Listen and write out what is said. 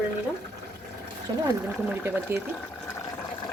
করে নিলাম। চলো হাজবেন্ডকে মুড়িটা এবার দিয়ে দিই।